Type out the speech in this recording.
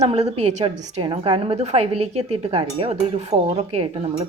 നമ്മളിത് pH adjust ചെയ്യണം. കാരണം ഇത് 5ലേക്ക് എത്തിയിട്ട് കാര്യമില്ല, അതൊരു 4 ഒക്കെ ആയിട്ട് നമ്മൾ